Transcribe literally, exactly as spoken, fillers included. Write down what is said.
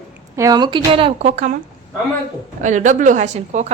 એમાં મૂકી જો ખોખામાં. આમાં તો. ઓલું ડબલું હાશે ને ખોખા.